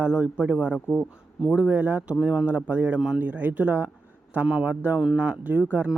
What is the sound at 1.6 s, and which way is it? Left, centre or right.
A man's voice, right.